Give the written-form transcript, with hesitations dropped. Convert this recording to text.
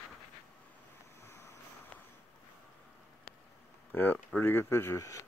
Yeah, pretty good pictures.